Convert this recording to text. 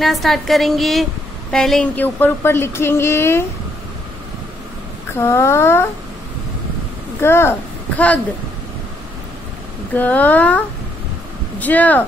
Start करेंगे। पहले इनके ऊपर ऊपर लिखेंगे ख ग खग, ग ज।